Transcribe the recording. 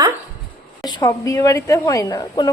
সব বিয়ে বাড়িতে হয় না, কোনো।